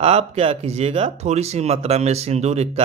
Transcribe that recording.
आप क्या कीजिएगा, थोड़ी सी मात्रा में सिंदूर एक।